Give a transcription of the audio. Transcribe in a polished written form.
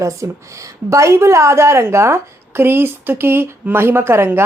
రహస్యము. బైబిల్ ఆధారంగా క్రీస్తుకి మహిమకరంగా.